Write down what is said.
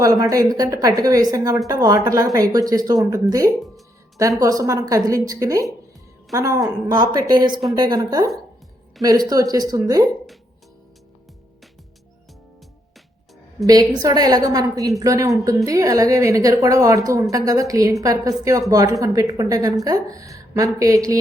అన్నమాట. ఎందుకంటే పట్టిక వేసాం కాబట్టి వాటర్ లాగా పైకి వచ్చేస్తూ ఉంటుంది. దానికోసం మనం కదిలించుకుని మనం మాప్ పెట్టేసుకుంటే కనుక మెరుస్తూ వచ్చేస్తుంది. బేకింగ్ సోడా ఎలాగో మనకు ఇంట్లోనే ఉంటుంది. అలాగే వెనిగర్ కూడా వాడుతూ ఉంటాం కదా క్లీనింగ్ పర్పస్కి. ఒక బాటిల్ కొనిపెట్టుకుంటే కనుక మనకి.